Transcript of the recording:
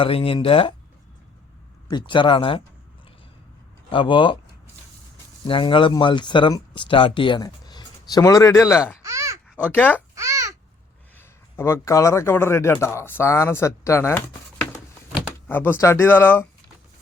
കളറിങ്ങിന്റെ പിക്ചറാണ്. അപ്പോൾ ഞങ്ങൾ മത്സരം സ്റ്റാർട്ട് ചെയ്യാണ്. ഷമോള് റെഡി അല്ലേ? ഓക്കെ. അപ്പോൾ കളറൊക്കെ ഇവിടെ റെഡി ആട്ടോ, സാധനം സെറ്റാണ്. അപ്പോൾ സ്റ്റാർട്ട് ചെയ്താലോ?